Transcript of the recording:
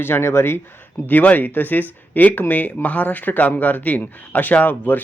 जानेवारी दिवाळी तसेच 1 मे महाराष्ट्र कामगार दिन अशा वर्ष.